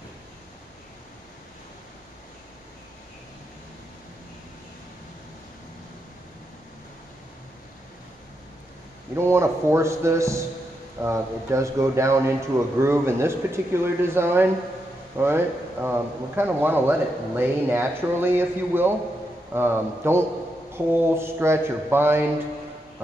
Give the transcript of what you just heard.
You don't want to force this. It does go down into a groove in this particular design. All right, we kind of want to let it lay naturally, if you will. Don't pull, stretch, or bind.